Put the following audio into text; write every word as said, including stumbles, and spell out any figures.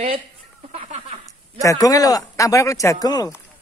Jagung lho, tambah kulit jagung lho.